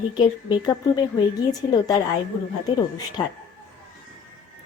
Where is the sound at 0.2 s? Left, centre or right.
Centre.